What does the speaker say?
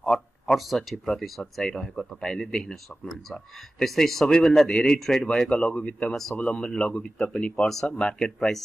68% चाहिँ रहेको तपाईले देख्न सक्नुहुन्छ। त्यस्तै सबैभन्दा धेरै ट्रेड भएका लघुवित्तमा स्वावलम्बन लघुवित्त पनि पर्छ। Market price.